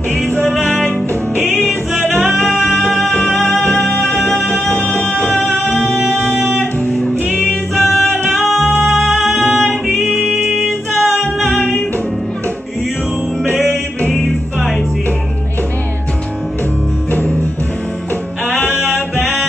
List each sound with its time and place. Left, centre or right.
0.4 s music: centre
3.1 s music: left
4.7 s music: left
6.9 s music: left
7.4 s music: centre
17.1 s music: left